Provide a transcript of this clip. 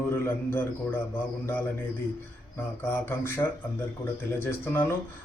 అందరూ కూడా బాగుండాలనేది నాకు ఆకాంక్ష. అందరు కూడా తెలియజేస్తున్నాను.